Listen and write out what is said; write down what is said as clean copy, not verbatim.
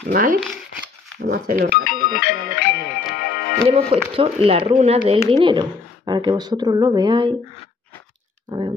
¿Vale? Vamos a hacerlo rápido que se van los minutos. Le hemos puesto la runa del dinero para que vosotros lo veáis. A ver.